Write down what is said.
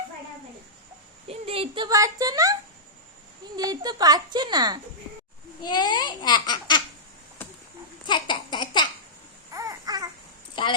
তুমি দেখতে পাচ্ছ না, তুমি দেখতে পাচ্ছে না। এ।